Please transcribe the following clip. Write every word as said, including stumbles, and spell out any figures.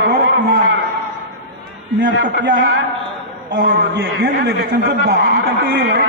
गौरव कुमार ने अब तक किया है और ये गेंद लेग स्टंप से बाहर निकलती हुई।